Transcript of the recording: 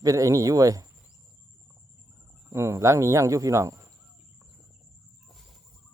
เป็นไอ้นี่อยู่เว้ย หลังนี้ยังอยู่พี่น้อง